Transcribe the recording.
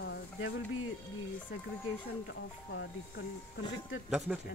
There will be the segregation of the convicted. Definitely.